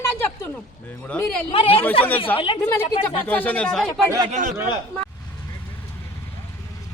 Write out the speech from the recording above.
అని చెప్తున్నాం. మేము కూడా మీరు వెళ్ళి మీకు విషయం తెలుసా? మిమ్మల్ని మీకు విషయం తెలుసా? చెప్పండి. ఏ, అట్లనే.